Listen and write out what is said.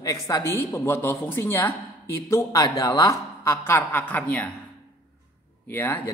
X tadi, pembuat nol fungsinya, itu adalah akar-akarnya. Ya,